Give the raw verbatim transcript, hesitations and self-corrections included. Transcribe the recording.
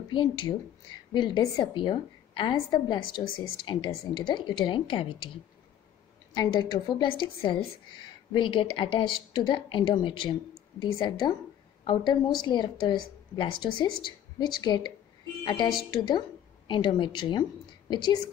Fallopian tube will disappear as the blastocyst enters into the uterine cavity, and the trophoblastic cells will get attached to the endometrium. These are the outermost layer of the blastocyst which get attached to the endometrium, which is